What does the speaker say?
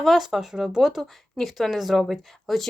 Вас вашу роботу ніхто не зробить.